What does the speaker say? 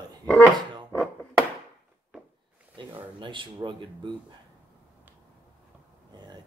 You can tell they are a nice rugged boot. And I